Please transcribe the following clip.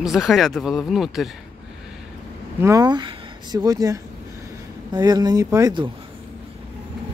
Заглядывала внутрь. Но сегодня, наверное, не пойду.